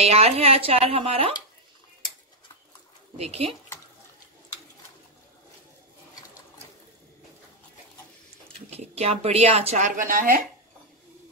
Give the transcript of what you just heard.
तैयार है अचार हमारा। देखिए, देखिए क्या बढ़िया अचार बना है।